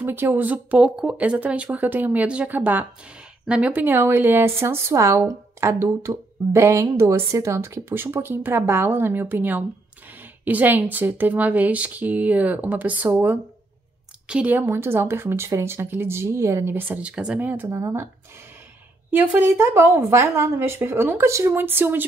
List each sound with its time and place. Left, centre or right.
0.0 s a woman's voice: right
14.2 s a woman's voice: centre
14.5 s speech: right
17.1 s a woman's voice: centre
17.7 s speech: right
19.0 s a woman's voice: right